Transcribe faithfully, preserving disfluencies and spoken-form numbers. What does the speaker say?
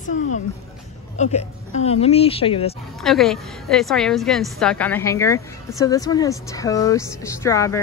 Awesome. Okay, um, let me show you this. Okay, sorry, I was getting stuck on the hanger. So this one has toast, strawberry.